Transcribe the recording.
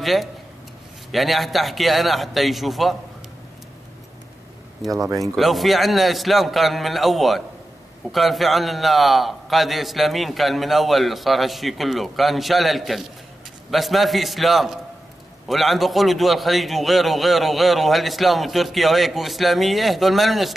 يعني حتى احكي أنا حتى يشوفها. يلا بعينكم. لو في عندنا اسلام كان من أول، وكان في عندنا قادة اسلاميين كان من أول صار هالشيء كله، كان انشال هالكلب. بس ما في اسلام، واللي عم بيقولوا دول الخليج وغيره وغيره وغيره وهالاسلام وتركيا وهيك واسلامية، هدول ما لهم.